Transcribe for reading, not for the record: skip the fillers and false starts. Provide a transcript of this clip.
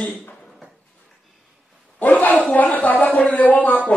Olúkálùkù wa náà tá a bá kórìíre wọn máa pọ̀.